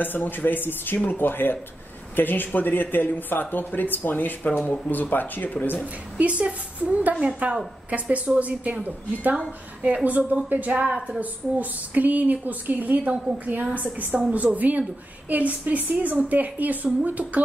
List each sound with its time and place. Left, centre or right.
0.0 s speech: left
6.1 s a woman's voice: right
8.4 s a woman's voice: right